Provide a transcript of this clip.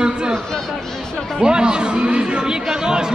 Вот, Вика, ножку.